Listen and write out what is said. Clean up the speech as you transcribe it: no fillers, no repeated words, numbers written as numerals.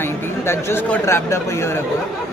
19 that just got wrapped up a year ago.